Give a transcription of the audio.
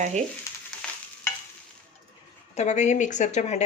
आहे. आता बघा, हे मिक्सरच्या भांड्या.